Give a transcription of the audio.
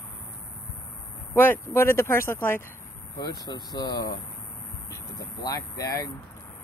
What did the purse look like? Purse was it's a black bag.